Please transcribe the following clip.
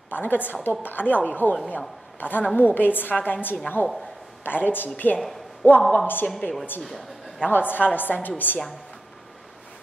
把那个草都拔掉以后，有没有？把他的墓碑擦干净，然后摆了几片旺旺仙贝，我记得，然后插了3炷香。